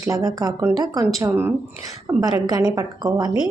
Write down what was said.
లాగా కాకుండా కొంచెం బరగ్గానే పట్టుకోవాలి.